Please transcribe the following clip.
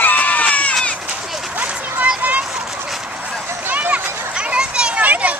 What team are they? I heard they are the